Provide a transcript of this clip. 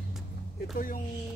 Ito yung